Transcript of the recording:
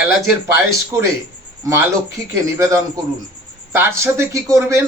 এলাচের পায়েস করে মা লক্ষ্মীকে নিবেদন করুন। তার সাথে কি করবেন?